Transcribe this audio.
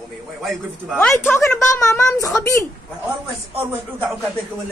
Why you give it to my Why you talking about my mom's qabiil? Always, always cuga cuga beerka.